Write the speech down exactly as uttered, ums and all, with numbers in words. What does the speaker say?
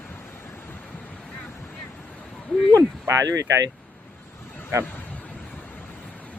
อู้นปลาอยู่ไกล ครับ